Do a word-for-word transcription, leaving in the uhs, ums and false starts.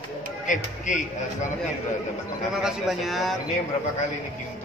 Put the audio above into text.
Oke, Ki, eh, selamat nih udah dapat Terima kasih banyak. Ini yang berapa kali nih, Ki, untuk